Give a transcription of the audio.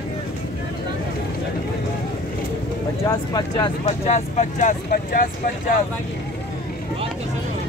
50 50 50 50 50 50.